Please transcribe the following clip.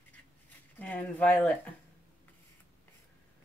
And violet.